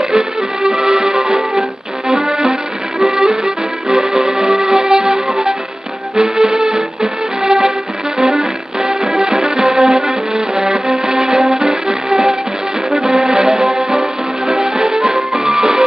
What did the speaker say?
(no speech)